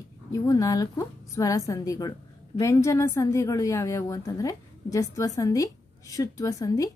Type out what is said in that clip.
ಇವು 4 ಸ್ವರ ಸಂಧಿಗಳು. ವ್ಯಂಜನ ಸಂಧಿಗಳು ಯಾವ್ಯಾವು ಅಂತಂದರೆ ಜಸ್ತ್ವ ಸಂಧಿ, ಶುತ್ವ ಸಂಧಿ.